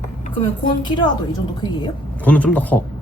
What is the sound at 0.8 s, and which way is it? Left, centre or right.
A woman's voice, centre.